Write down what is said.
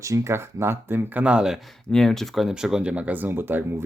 Odcinkach na tym kanale. Nie wiem, czy w kolejnym przeglądzie magazynu, bo tak jak mówię,